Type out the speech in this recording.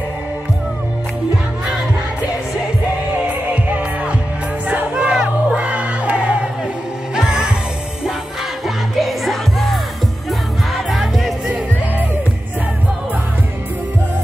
Yang ada di sini semua happy. Hey, yang ada di sana, yang ada di sini, semua ikut.